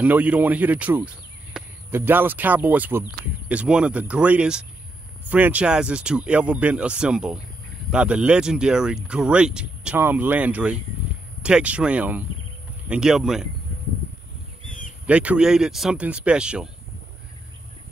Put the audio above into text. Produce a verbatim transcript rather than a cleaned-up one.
I know you don't want to hear the truth. The Dallas Cowboys were, is one of the greatest franchises to ever been assembled by the legendary great Tom Landry, Tex Schramm, and Gilbrant. They created something special.